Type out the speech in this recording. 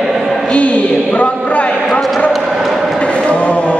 И front right, front right.